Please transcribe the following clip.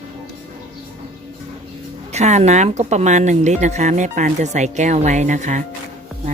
ค่าน้ำก็ประมาณ1 ลิตรนะคะ แม่ปานจะใส่แก้วไว้นะคะ